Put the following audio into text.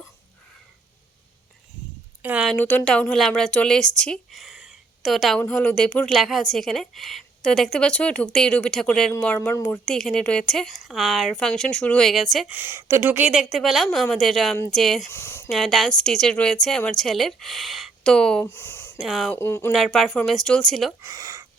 নতুন টাউন হলে আমরা চলে এসেছি। তো টাউন হল উদয়পুর লেখা আছে এখানে। তো দেখতে পাচ্ছ ঢুকতেই রবি ঠাকুরের মর্মর মূর্তি এখানে রয়েছে। আর ফাংশন শুরু হয়ে গেছে। তো ঢুকেই দেখতে পেলাম আমাদের যে ডান্স টিচার রয়েছে আমার ছেলের, তো ওনার পারফরমেন্স চলছিল।